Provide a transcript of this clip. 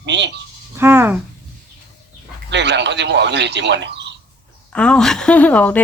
มี ค่ะ เลขหลังเขาสิบอกอยู่เลยติงวันนี้ เอา ออกได้